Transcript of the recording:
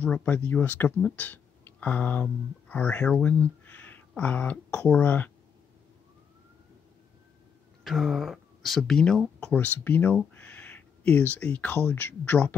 Up by the U.S. government. Our heroine, Cora Sabino is a college dropout.